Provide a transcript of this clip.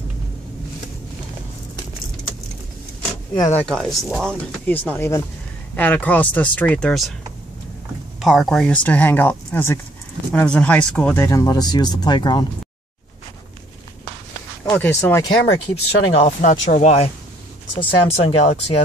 Yeah, that guy is long. He's not even... And across the street, there's a park where I used to hang out. When I was in high school, they didn't let us use the playground. Okay, so my camera keeps shutting off, not sure why. It's a Samsung Galaxy.